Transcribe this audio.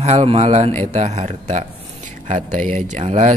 Hal malan eta harta hatta yaj'ala.